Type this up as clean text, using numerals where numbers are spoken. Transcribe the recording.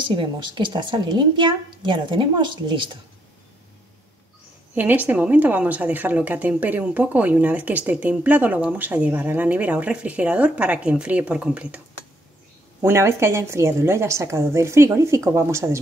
Si vemos que esta sale limpia, ya lo tenemos listo. En este momento vamos a dejarlo que atempere un poco y una vez que esté templado lo vamos a llevar a la nevera o refrigerador para que enfríe por completo. Una vez que haya enfriado y lo haya sacado del frigorífico, vamos a